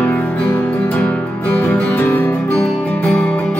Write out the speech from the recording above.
(no speech)